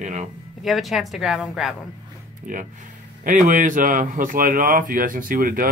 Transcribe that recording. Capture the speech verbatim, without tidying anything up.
You know. If you have a chance to grab them, grab them. Yeah. Anyways, uh, let's light it off. You guys can see what it does.